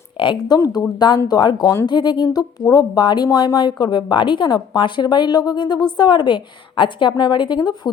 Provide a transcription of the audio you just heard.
একদম দুর্দান্ত। আর গন্ধেতে কিন্তু পুরো বাড়ি ময়ময় করবে। বাড়ি কেন, পাশের বাড়ির লোকও কিন্তু বুঝতে পারবে আজকে আপনার বাড়িতে কিন্তু।